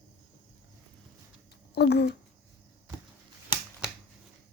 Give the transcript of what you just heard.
Agu.